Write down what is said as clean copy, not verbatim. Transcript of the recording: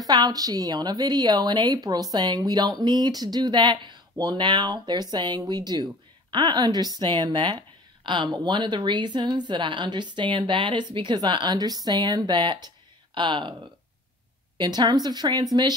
Fauci on a video in April saying we don't need to do that. Well, now they're saying we do. I understand that. One of the reasons that I understand that is because I understand that in terms of transmission,